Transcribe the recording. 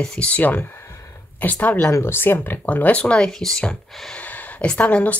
Decisión. Está hablando siempre, cuando es una decisión, está hablando.